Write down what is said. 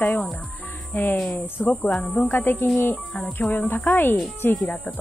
たような、すごく文化的に教養の高い地域だったと。